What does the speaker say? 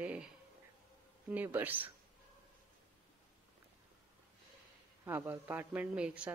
Neighbours. अब apartment में एक साथ।